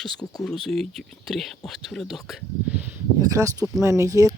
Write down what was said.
Що з кукурузою три, от в радок. Якраз тут в мене є.